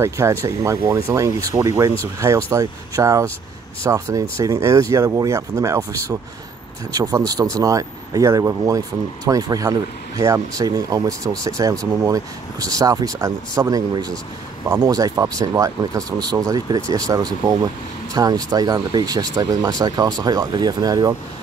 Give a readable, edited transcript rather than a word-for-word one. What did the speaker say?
Take care and taking my warnings. I'm letting you squally winds with hailstone showers this afternoon, this evening. There is a yellow warning out from the Met Office for potential thunderstorm tonight. A yellow weather warning from 2300 PM this evening onwards till 6 AM tomorrow morning across the southeast and southern England regions. But I'm always 85% right when it comes to thunderstorms. I did predict it yesterday. I was in Bournemouth town yesterday, down at the beach yesterday with my Castle. I hope you liked the video from earlier on.